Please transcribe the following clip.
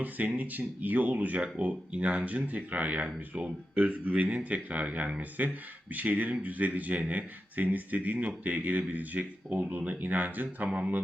Senin için iyi olacak o inancın tekrar gelmesi, o özgüvenin tekrar gelmesi, bir şeylerin düzeleceğine, senin istediğin noktaya gelebilecek olduğuna inancın tamamlanıyor.